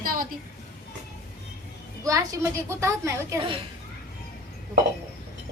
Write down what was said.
अशी म्हणजे गुता होत नाही ओके.